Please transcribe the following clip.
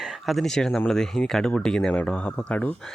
അതിനുശേഷം നമ്മളത് ഇനി കടു പൊട്ടിക്കുന്നതാണ് കേട്ടോ. അപ്പോൾ കടു